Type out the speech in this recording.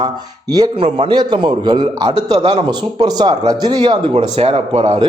இயக்குனர் மணிரத்னம் அவர்கள் அடுத்ததாக நம்ம சூப்பர் ஸ்டார் ரஜினிகாந்த் கூட சேர போகிறாரு.